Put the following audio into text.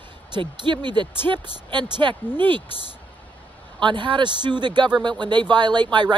to give me the tips and techniques on how to sue the government when they violate my rights.